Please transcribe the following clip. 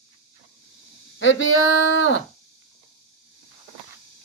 해피야!